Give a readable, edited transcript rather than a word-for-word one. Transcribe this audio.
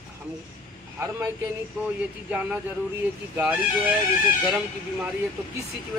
हम हर मैकेनिक को ये चीज़ जानना ज़रूरी है कि गाड़ी जो है जैसे गर्म की बीमारी है तो किस सिचुएशन।